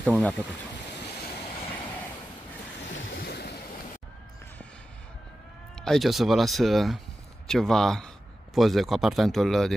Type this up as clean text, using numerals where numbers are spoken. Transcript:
Mult mi-a plăcut. Aici o să vă las ceva poze cu apartamentul din